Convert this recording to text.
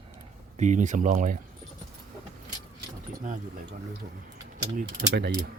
ดีมีสำรองไว้ อาทิตย์หน้าหยุดหลายวันด้วยผมต้องรีบ จะไปไหนอยู่